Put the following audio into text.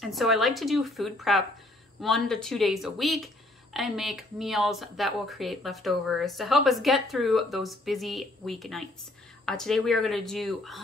And so I like to do food prep 1 to 2 days a week and make meals that will create leftovers to help us get through those busy weeknights. Today we are gonna do